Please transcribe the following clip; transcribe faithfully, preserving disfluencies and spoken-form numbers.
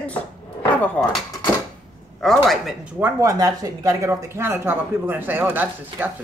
Have a heart. All right, Mittens, one more and that's it. And you gotta get off the countertop or people are gonna say, oh, that's disgusting.